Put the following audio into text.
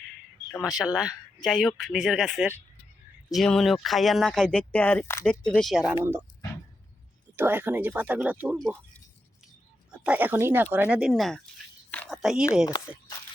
তো মাশাল্লাহ, যাই হোক নিজের গাছের যে মনে হোক খাই আর না খাই, দেখতে আর দেখতে বেশি আর আনন্দ। তো এখন এই যে পাতাগুলো তুলবো, পাতা এখন ই না করে না দিন না, পাতা ই হয়ে গেছে।